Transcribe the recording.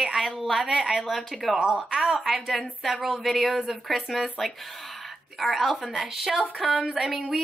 I love it. I love to go all out. I've done several videos of Christmas, like our Elf on the Shelf comes. I mean, we